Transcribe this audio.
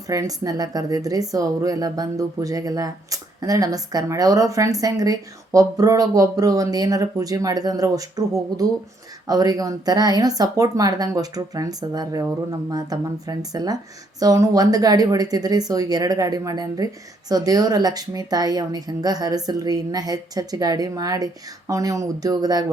ಫ್ರೆಂಡ್ಸ್ನೆಲ್ಲ ಕರೆದಿದ್ರಿ. So ಅವರು ಎಲ್ಲ ಬಂದು ಪೂಜೆಗೆಲ್ಲ ಅಂದರೆ ನಮಸ್ಕಾರ ಮಾಡಿ, ಅವ್ರವ್ರ ಫ್ರೆಂಡ್ಸ್ ಹೆಂಗೆ ರೀ, ಒಬ್ರೊಳಗೆ ಒಬ್ಬರು ಒಂದು ಏನಾರ ಪೂಜೆ ಮಾಡಿದಂದ್ರೆ ಅಷ್ಟ್ರು ಹೋಗೋದು, ಅವರಿಗೆ ಒಂಥರ ಏನೋ ಸಪೋರ್ಟ್ ಮಾಡ್ದಂಗೆ ಅಷ್ಟ್ರು ಫ್ರೆಂಡ್ಸ್ ಅದಾರ ರೀ ಅವರು, ನಮ್ಮ ತಮ್ಮನ ಫ್ರೆಂಡ್ಸ್ ಎಲ್ಲ. ಸೊ ಅವನು ಒಂದು ಗಾಡಿ ಹೊಡಿತಿದ್ರಿ, ಸೊ ಈಗ ಎರಡು ಗಾಡಿ ಮಾಡ್ಯಾನ ರೀ. ಸೊ ದೇವರ ಲಕ್ಷ್ಮೀ ತಾಯಿ ಅವ್ನಿಗೆ ಹಂಗೆ ಹರಸಲ್ರಿ, ಇನ್ನೂ ಹೆಚ್ಚು ಹೆಚ್ಚು ಗಾಡಿ ಮಾಡಿ ಅವನೇ ಅವ್ನ ಉದ್ಯೋಗದಾಗ.